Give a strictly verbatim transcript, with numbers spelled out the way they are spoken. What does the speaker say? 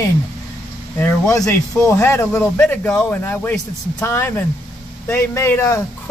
There was a full head a little bit ago, and I wasted some time, and they made a quick